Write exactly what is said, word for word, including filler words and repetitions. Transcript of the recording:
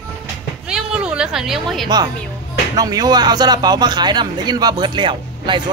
หนูยังไม่รู้เลยค่ะหนูยังไม่เห็นพี่มิว น้องหมิวว่าเอาซาลาเปามาขายน้ำได้ยินว่าเบิดแล้วไล่สด